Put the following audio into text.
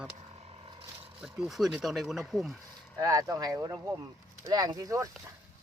ครับ ปัจจุฟืนนี่ต้องได้อุณหภูมิ เออต้องให้อุณหภูมิแรงที่สุด